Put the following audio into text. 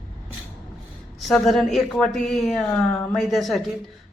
साधारण एक वाटी मैद्यासाठी.